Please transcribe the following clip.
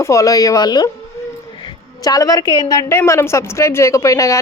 Follow అయ్యే వాళ్ళు. చాలా వరకు ఏంటంటే మనం సబ్స్క్రైబ్ చేయకపోయినా కానీ.